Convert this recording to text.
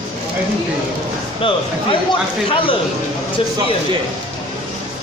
I do fear you. No, I want Callum to fear me.